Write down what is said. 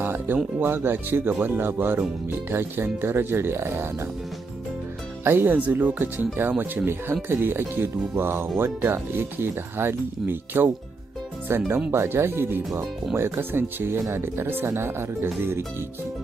'Yan uwa, ga ci gaban labarinmu mai taken "Darajar Yayana". Ai yanzu lokacin 'ya mace mai hankali ake dubawa, wadda yake da hali mai kyau, sannan ba jahili ba, kuma ya kasance yana da 'yar sana'ar da zai riƙe ki.